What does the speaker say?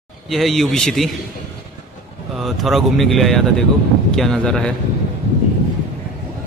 यह है UV city. थोड़ा घूमने के लिए आया था, देखो क्या नज़ारा है।